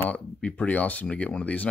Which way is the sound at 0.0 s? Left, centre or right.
Left.